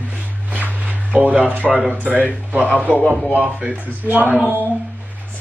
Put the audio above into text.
All that I've tried on today, but I've got one more outfit to try on. One more.